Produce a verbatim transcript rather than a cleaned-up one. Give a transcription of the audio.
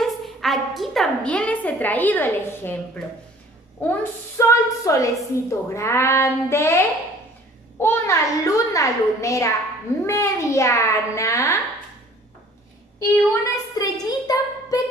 Aquí también les he traído el ejemplo. Un sol, solecito grande, una luna, lunera mediana y una estrellita pequeña.